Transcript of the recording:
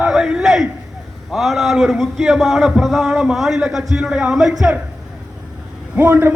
இல்லை. ஆனால் ஒரு முக்கியமான பிரதான மாநில கட்சியினுடைய அமைச்சர் 3.